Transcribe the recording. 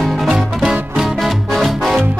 (no speech)